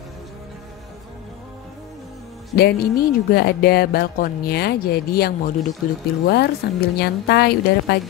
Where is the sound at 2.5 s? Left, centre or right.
Left.